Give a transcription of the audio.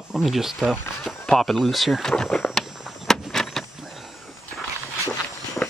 Let me just pop it loose here.